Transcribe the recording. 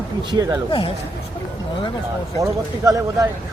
পিছিয়ে গেল। হ্যাঁ, পরবর্তীকালে বোধহয়।